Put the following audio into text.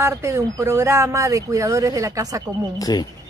Parte de un programa de cuidadores de la casa común. Sí.